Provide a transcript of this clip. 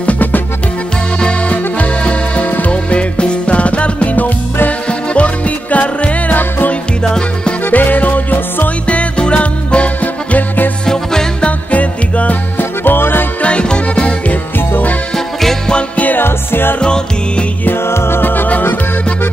No me gusta dar mi nombre por mi carrera prohibida, pero yo soy de Durango y el que se ofenda que diga, por ahí traigo un juguetito que cualquiera se arrodilla.